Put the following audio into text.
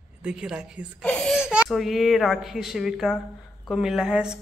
देखिए राखी इसका। तो ये राखी शिविका को मिला है।